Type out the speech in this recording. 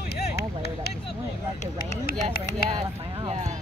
All layered up this morning. Like the rain. Yes, it was raining when I left my house. Yeah.